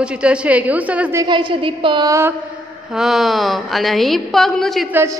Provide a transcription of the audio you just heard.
ચિત્ર છે, કેવું સરસ દેખાય છે દીપક. હા, અને અહીં પગનું ચિત્ર છે.